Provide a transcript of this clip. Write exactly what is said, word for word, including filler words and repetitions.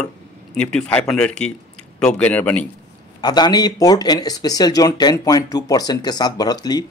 Nifty five hundred की top gainer बनी। Adani port and special zone ten point two percent के साथ बढ़त ली।